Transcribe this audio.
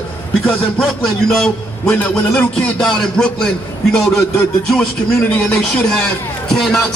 Because in Brooklyn, you know, when a little kid died in Brooklyn, you know, the Jewish community, and they should have came out.